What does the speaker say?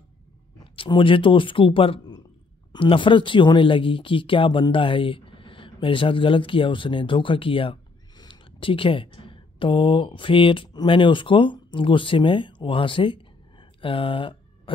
मुझे तो उसके ऊपर नफ़रत सी होने लगी कि क्या बंदा है ये, मेरे साथ गलत किया उसने, धोखा किया, ठीक है। तो फिर मैंने उसको गुस्से में वहाँ से।